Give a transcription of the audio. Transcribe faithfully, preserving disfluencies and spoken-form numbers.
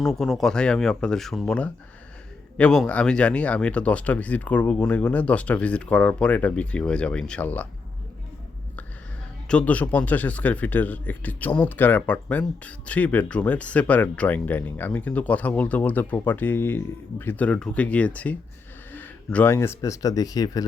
কোনো কথাই আমি আপনাদের শুনবো না। এবং আমি জানি আমি এটা দশটা ভিজিট করব গুনে গুনে, দশটা ভিজিট করার পরে এটা বিক্রি হয়ে যাবে ইনশাল্লাহ। চোদ্দোশো পঞ্চাশ স্কোয়ার ফিটের একটি চমৎকার অ্যাপার্টমেন্ট, থ্রি বেডরুমের separate drawing dining. আমি কিন্তু কথা বলতে বলতে প্রপার্টি ভিতরে ঢুকে গিয়েছি, ড্রয়িং স্পেসটা দেখিয়ে ফেলে।